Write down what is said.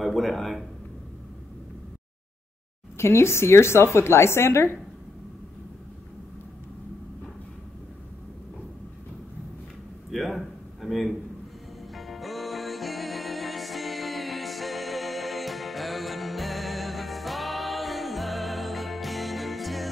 Why wouldn't I? Can you see yourself with Lysander? Yeah, I mean.